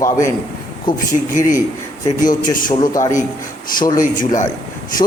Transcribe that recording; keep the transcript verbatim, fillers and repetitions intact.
পাবেন খুব শিগগিরই, সেটি হচ্ছে ষোলো তারিখ, ষোলোই জুলাই।